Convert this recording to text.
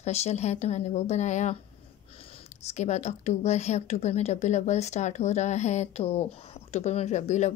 Special है तो मैंने वो बनाया। उसके बाद अक्टूबर है, अक्टूबर में रबीउल अव्वल स्टार्ट हो रहा है, तो अक्टूबर में रबीउल।